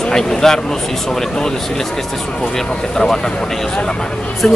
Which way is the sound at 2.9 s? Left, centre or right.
Centre.